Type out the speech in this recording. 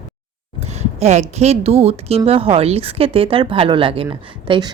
একঘেয়ে দুধ কিংবা হরলিক্স খেতে তার ভালো লাগে না, তাই।